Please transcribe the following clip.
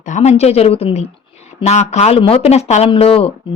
మంచే జరుగుతుంది. నా కాలు మోపిన స్థలంలో.